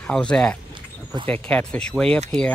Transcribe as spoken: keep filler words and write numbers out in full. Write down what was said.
How's that? I put that catfish way up here.